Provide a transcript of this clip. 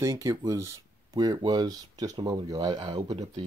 think it was where it was just a moment ago. I opened up the